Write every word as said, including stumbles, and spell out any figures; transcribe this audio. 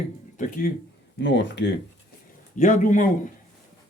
Такі ножки. Я думав,